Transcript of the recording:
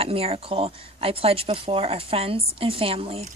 Miracle, I pledge before our friends and family.